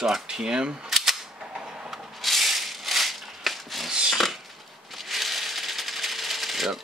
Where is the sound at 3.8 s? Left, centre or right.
Centre.